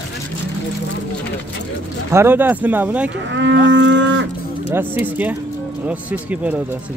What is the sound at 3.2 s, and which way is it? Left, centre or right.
Moo, right.